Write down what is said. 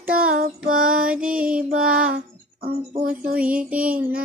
Pa, di ba? Ang puso'y.